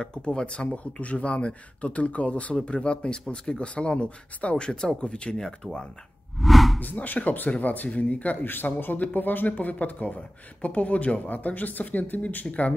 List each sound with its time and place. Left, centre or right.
0.0 s speech: centre
6.4 s a sound: centre
6.8 s speech: left